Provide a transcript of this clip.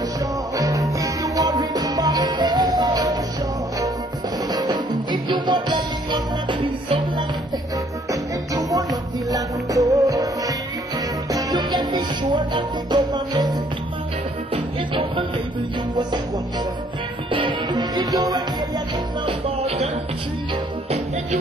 If you are in Barbados, if you are dwelling on a piece of land and you are not the landowner, you can be sure that the government man is going to label you a squatter. If you're an alien in a foreign country and you